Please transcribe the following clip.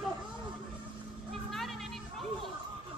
He's not in any trouble.